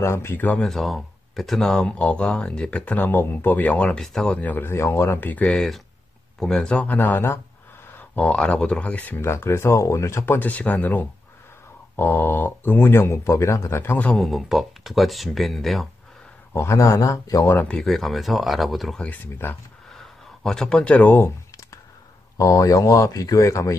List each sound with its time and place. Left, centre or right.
0.0 s speech: left
0.5 s speech: centre
4.4 s speech: left
5.4 s speech: centre; by 7.3 s left
8.2 s speech: centre
9.2 s speech: left
10.5 s speech: centre
14.1 s speech: centre
16.5 s speech: left
17.6 s speech: centre
19.2 s speech: left
19.9 s a sound: centre
21.1 s speech: left